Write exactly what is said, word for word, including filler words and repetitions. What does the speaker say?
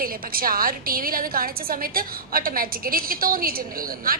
പക്ഷെ ആ ഒരു ടി വിയിൽ അത് കാണിച്ച സമയത്ത് ഓട്ടോമാറ്റിക്കലി എനിക്ക് തോന്നിയിട്ടുണ്ട്. ആ.